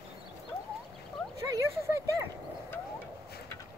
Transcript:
Sure, yours is right there.